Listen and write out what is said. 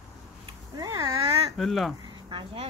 لا. الا. عشان.